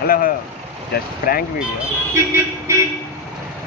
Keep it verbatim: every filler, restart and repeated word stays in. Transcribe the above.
Hello hello, just prank video.